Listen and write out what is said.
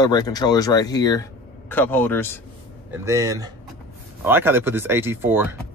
Brake controllers right here, cup holders, and then I like how they put this AT4